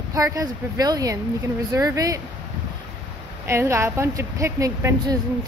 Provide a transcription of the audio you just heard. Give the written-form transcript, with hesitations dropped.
Park has a pavilion. You can reserve it. And it's got a bunch of picnic benches and